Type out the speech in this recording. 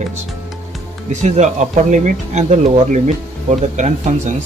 This is the upper limit and the lower limit for the current functions.